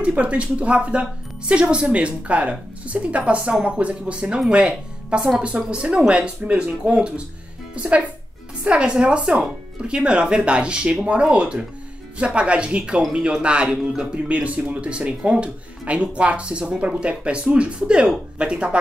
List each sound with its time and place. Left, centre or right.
0.0 s speech: right